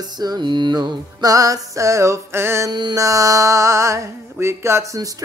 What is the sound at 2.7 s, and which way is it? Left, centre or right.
Mantra, right.